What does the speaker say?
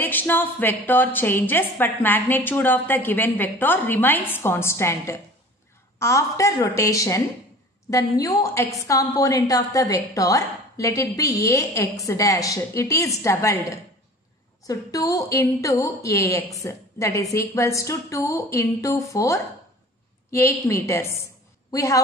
Direction of vector changes but magnitude of the given vector remains constant. After rotation, the new x component of the vector, let it be AX dash, it is doubled. So 2 into AX, that is equals to 2 into 4, 8 meters. We have